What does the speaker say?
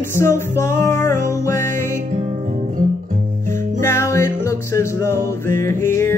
So far away. Now it looks as though they're here.